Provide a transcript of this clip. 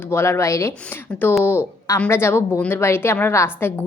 বলার বাইরে। তো আমরা যাব বোনদের বাড়িতে, আমরা রাস্তায়।